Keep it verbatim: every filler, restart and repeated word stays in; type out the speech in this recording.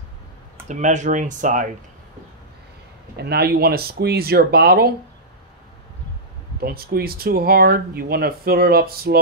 The measuring side. And now you wanna squeeze your bottle. Don't squeeze too hard. You wanna fill it up slowly.